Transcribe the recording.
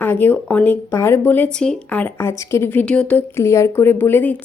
আগেও অনেকবার বলেছি, আর আজকের ভিডিও তো ক্লিয়ার করে বলে দিচ্ছি।